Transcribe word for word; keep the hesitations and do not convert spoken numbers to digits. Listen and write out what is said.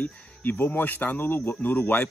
E vou mostrar no, no Uruguai.